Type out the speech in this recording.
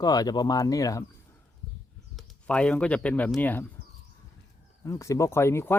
ก็จะประมาณนี้แหละครับ ไฟมันก็จะเป็นแบบนี้ครับ มันสิบ่ค่อยมีควัน